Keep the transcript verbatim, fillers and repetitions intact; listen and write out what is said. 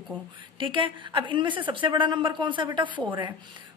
को, ठीक है। अब इनमें से सबसे बड़ा नंबर कौन सा बेटा, फोर है।